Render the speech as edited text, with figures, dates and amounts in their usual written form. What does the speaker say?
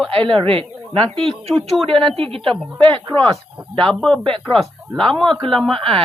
Island Red. Nanti cucu dia nanti kita back cross, double back cross. Lama kelamaan.